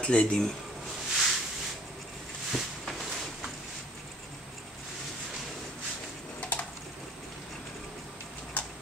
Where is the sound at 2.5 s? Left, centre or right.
Centre.